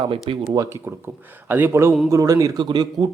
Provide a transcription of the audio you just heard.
அமைப்பை உருவாக்கி கொடுக்கும். அதே போல் உங்களுடன் இருக்கக்கூடிய கூட்டு